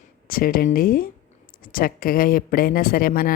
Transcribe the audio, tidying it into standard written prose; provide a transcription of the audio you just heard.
చూడండి, చక్కగా ఎప్పుడైనా సరే మన